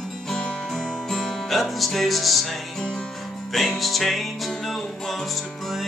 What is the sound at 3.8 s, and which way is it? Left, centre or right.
Music, centre.